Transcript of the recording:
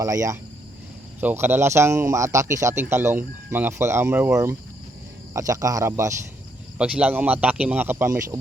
Palaya. So kadalasang umaatake sa ating talong, mga fall armyworm at saka harabas. Pag sila ang umatake, mga ka-farmers,